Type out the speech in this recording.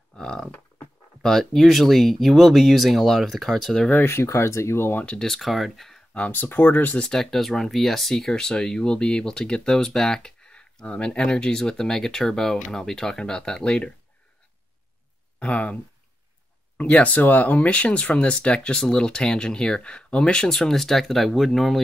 But usually you will be using a lot of the cards, so there are very few cards that you will want to discard. Supporters, this deck does run VS Seeker, so you will be able to get those back. And energies with the Megaturbo, and I'll be talking about that later. Yeah, so omissions from this deck, just a little tangent here. Omissions from this deck that I would normally